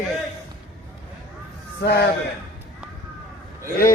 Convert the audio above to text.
7.